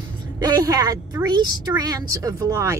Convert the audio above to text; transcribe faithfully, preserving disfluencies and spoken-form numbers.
They had three strands of lights.